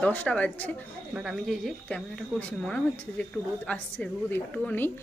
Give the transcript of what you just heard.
10টা বাজছে, বাট আমি যে ক্যামেরাটা করছি মনে হচ্ছে যে একটু রোদ আসছে, রোদ একটুও নেই।